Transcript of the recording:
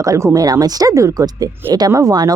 সকাল ঘুমের আমেজটা দূর করতে। এটা আমার ওয়ান।